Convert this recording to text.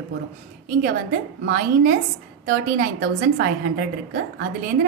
போகிறோம். இங்கே வந்து மைனஸ் 39,500 இருக்குது. அதுலேருந்து.